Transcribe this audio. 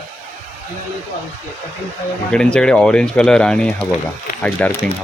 इकडे यांच्याकडे orange colour आणि हा बघा, हा एक डार्क पिंक.